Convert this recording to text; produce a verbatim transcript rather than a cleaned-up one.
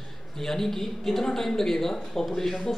यानी कि कितना टाइम लगेगा पॉपुलेशन को।